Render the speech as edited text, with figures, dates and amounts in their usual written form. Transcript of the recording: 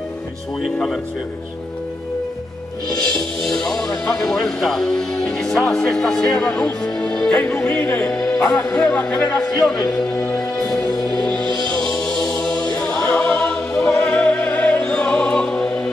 Y su hija Mercedes. Pero ahora está de vuelta y quizás esta sea la luz que ilumine a las nuevas generaciones.